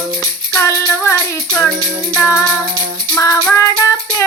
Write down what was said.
Calvary కొండ మావాడ.